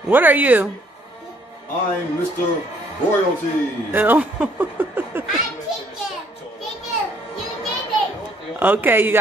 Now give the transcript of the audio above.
What are you? I'm Mr. Royalty. Okay, you